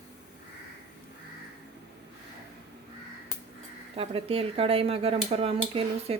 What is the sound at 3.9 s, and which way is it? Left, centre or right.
Speech, right.